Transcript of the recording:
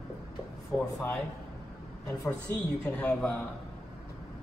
4, 5. And for C, you can have